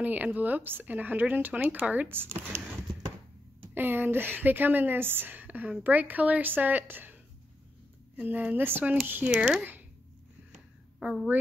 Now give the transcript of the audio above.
Envelopes and 120 cards. And they come in this bright color set, and then this one here, a